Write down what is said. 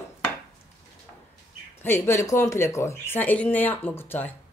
Hayır, böyle komple koy. Sen elinle yapma Kutay.